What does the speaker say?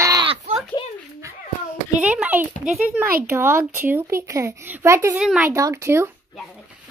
Fuck him now. This is my dog too, because right. This is my dog too. Yeah.